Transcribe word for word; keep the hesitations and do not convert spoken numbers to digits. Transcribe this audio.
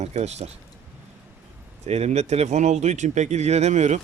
Arkadaşlar. Elimde telefon olduğu için pek ilgilenemiyorum.